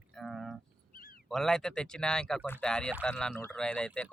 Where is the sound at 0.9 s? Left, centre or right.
Left.